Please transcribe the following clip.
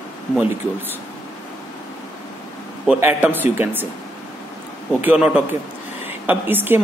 Molecules और atoms you can say. Okay और not okay. अब इसके